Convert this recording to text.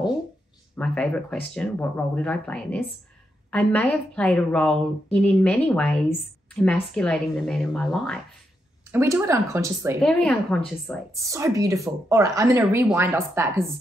My favorite question, what role did I play in this? I may have played a role in many ways, emasculating the men in my life. And we do it unconsciously. Very unconsciously. So beautiful. All right, I'm going to rewind us back because